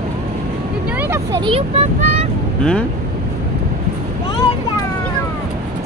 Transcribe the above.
You're doing a video, Papa? Hmm?